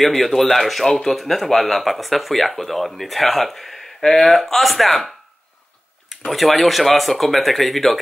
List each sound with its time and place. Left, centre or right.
0.0 s speech: centre